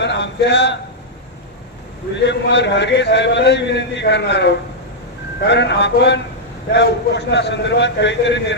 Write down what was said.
आमच्या विजयकुमार घारगे साहेबांनाही विनंती करणार आहोत, कारण आपण त्या उपोषणासंदर्भात काहीतरी निर्णय.